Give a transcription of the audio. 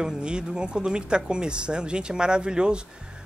Unido, um condomínio que está começando. Gente, é maravilhoso.